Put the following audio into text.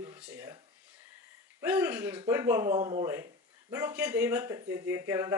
Quel buon uomo lì me lo chiedeva per andare.